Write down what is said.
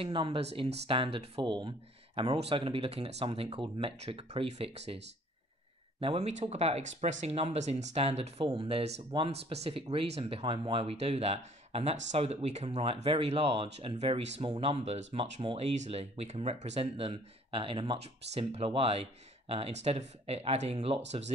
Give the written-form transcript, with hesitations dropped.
Numbers in standard form, and we're also going to be looking at something called metric prefixes. Now, when we talk about expressing numbers in standard form, there's one specific reason behind why we do that, and that's so that we can write very large and very small numbers much more easily. We can represent them in a much simpler way. Instead of adding lots of